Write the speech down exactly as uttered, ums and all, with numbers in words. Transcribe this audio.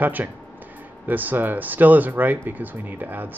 Touching. This uh, still isn't right because we need to add